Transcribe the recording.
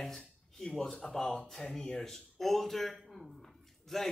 He was about 10 years older. They